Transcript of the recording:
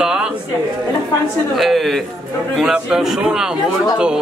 È una persona molto